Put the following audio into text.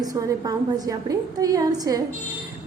અને પાઉંભાજી આપણી તૈયાર છે.